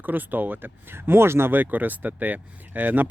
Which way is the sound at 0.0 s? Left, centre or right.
Right.